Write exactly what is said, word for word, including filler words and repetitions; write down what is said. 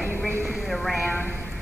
He reaches around.